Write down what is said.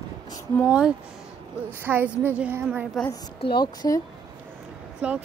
Small size में जो है हमारे पास क्लॉक्स हैं। क्लॉक्स।